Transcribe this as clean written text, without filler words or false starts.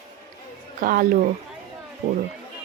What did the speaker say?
কালো পুরো।